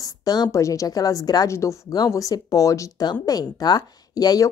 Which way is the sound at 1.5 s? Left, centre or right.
Left.